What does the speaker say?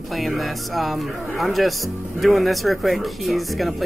Playing this. I'm just doing this real quick. He's gonna play.